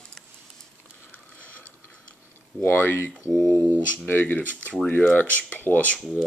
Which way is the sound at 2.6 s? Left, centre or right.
Left.